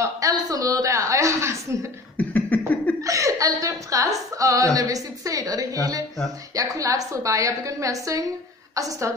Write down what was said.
Og alt sådan noget der, og jeg var sådan, alt det pres og nervøsitet og det hele. Jeg kollapsede bare. Jeg begyndte med at synge, og så stoppede.